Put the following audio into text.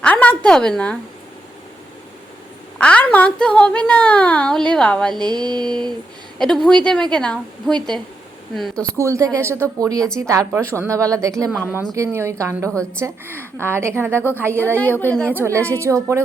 আর মাখতে হবে না, আর মাখতে হবে না। ওলে বাবালে, একটু ভুঁইতে মেখে নাও, ভুঁইতে। তো স্কুল থেকে এসে তো পড়িয়েছি, তারপর সন্ধ্যাবেলা দেখলে মাম্মামকে নিয়ে ওই কাণ্ড হচ্ছে। আর এখানে দেখো খাইয়ে দাইয়ে ওকে নিয়ে চলে এসেছি ওপরে।